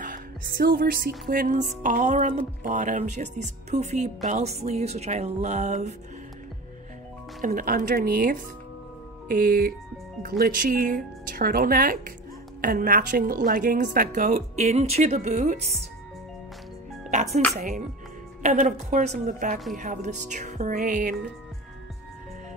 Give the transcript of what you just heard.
Silver sequins all around the bottom. She has these poofy bell sleeves, which I love. And then underneath, a glitchy turtleneck and matching leggings that go into the boots. That's insane. And then of course on the back we have this train.